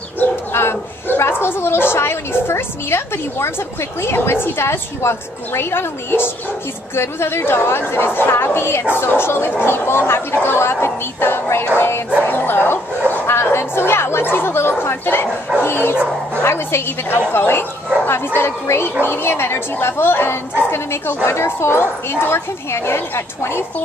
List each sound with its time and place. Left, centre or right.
0.5 s a sound: left
4.0 s a woman's voice: left
12.3 s bow-wow: left
13.3 s a woman's voice: left